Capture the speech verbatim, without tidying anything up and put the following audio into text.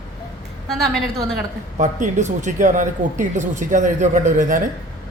നന്ദ അമ്മേന്റെ അടുത്ത് വന്ന് കിടക്ക്. പട്ടിയുണ്ട് സൂക്ഷിക്കുക പറഞ്ഞാൽ കുട്ടിയുണ്ട് സൂക്ഷിക്കാന്ന് എഴുതി വെക്കേണ്ടി വരും ഞാൻ.